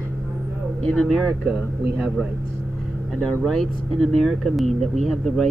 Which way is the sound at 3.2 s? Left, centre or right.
Centre.